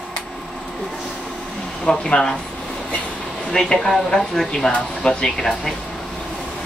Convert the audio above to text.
動きます。続いてカーブが続きます。ご注意ください。